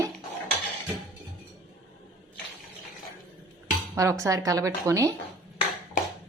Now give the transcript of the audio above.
మరొకసారి కలబెట్టుకొని.